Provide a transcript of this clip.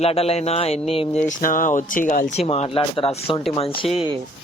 కొట్లాటలైనా ఎన్ని ఏం చేసినా వచ్చి కలిసి మాట్లాడతారు. అస్సొంటి మనిషి.